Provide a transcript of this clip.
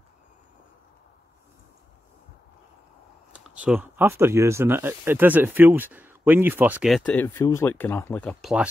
So after using it, it feels, when you first get it, it feels like kind of like a plastic.